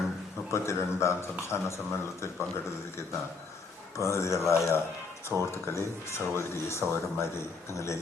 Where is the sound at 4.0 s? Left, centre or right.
Left.